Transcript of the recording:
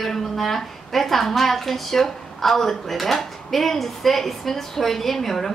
Bunlara. Wet n Wild'ın şu allıkları. Birincisi, ismini söyleyemiyorum.